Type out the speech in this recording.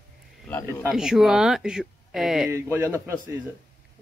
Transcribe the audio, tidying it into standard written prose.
Lá do... João, é de Guiana Francesa.